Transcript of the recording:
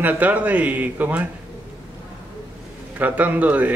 Una tarde y, ¿cómo es? Tratando de